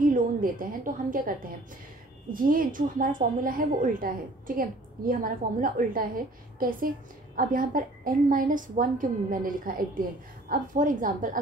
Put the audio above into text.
Loan देते हैं तो हम क्या करते हैं, ये जो हमारा फॉर्मूला है वो उल्टा है, ठीक है, ये हमारा फॉर्मूला उल्टा है। कैसे? अब यहाँ पर n-1 क्यों मैंने लिखा eight the end. अब फॉर एग्जांपल।